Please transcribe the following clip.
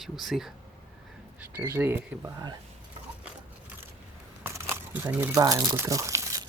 Usycha. Jeszcze żyje chyba, ale zaniedbałem go trochę.